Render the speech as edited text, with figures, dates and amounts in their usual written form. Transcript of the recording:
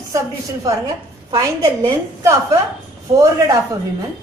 Subdivision பாருங்க. Find the length of a forehead of a woman.